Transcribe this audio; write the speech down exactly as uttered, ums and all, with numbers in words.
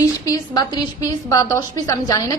বিশ পিস বা ত্রিশ পিস বা দশ পিস আমি জানি না।